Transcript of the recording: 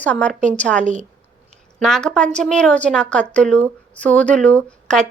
సమర్పించాలి. నాగపంచమి రోజున కత్తులు, సూదులు,